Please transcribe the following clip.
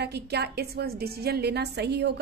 कि क्या इस वक्त डिसीजन लेना सही होगा।